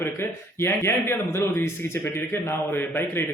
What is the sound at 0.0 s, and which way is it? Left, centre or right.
A man's voice, left.